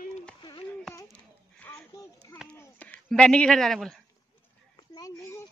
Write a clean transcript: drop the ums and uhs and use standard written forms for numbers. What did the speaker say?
बैनी के घर जा रहे हैं बोल।